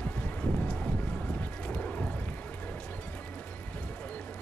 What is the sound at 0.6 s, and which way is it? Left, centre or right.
Vehicle, centre.